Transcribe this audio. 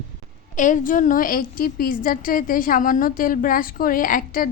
এর জন্য একটি পিৎজা ট্রেতে সামান্য তেল ব্রাশ করে একটা